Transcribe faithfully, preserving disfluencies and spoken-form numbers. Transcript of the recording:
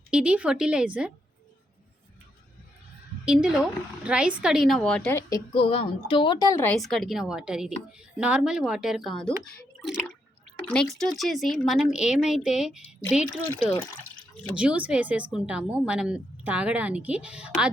ఇది ఫర్టిలైజర్. ఇందులో రైస్ కడిగిన వాటర్ ఎక్కువగా ఉంది. టోటల్ రైస్ కడిగిన వాటర్ ఇది, నార్మల్ వాటర్ కాదు. నెక్స్ట్ వచ్చేసి మనం ఏమైతే బీట్రూట్ జ్యూస్ వేసేసుకుంటామో మనం తాగడానికి, ఆ.